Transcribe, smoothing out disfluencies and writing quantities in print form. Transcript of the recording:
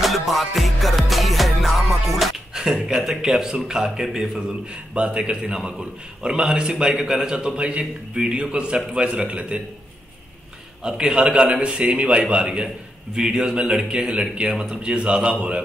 बातें करती है नामाकूल। कहते कैप्सूल खा के बेफजूल बातें करती नामाकूल। और मैं हनी सिंह भाई को कहना चाहता हूँ भाई ये video concept wise रख लेते, आपके हर गाने में सेम ही वाइब आ रही है, वीडियोस में लड़कियां ही लड़कियां, मतलब ये ज्यादा हो रहा है।